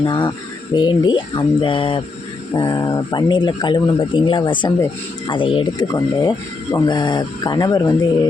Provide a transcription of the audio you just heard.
நான் வேண்டி அந்த பன்னீரில் கழுவணும் பார்த்தீங்களா வசம்பு, அதை எடுத்துக்கொண்டு உங்கள் கணவர் வந்து.